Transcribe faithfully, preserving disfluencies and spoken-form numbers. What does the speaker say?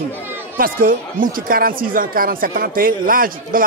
Parce que mu ngi ci quarante-six ans, quarante-sept ans, te l'âge de la.